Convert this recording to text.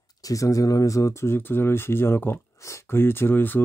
직장생활을 하면서 주식 투자를 쉬지 않았고 거의 제로에서